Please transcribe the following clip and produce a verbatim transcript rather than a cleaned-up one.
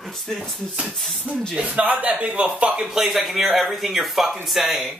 It's the, it's the, it's the Slim Jim. It's not that big of a fucking place. I can hear everything you're fucking saying.